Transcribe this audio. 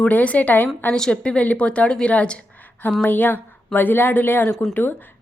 2 డేసే టైం అని చెప్పి వెళ్ళిపోతాడు విరాజ్. అమ్మయ్యా వదిలాడులే అనుకుంటూ.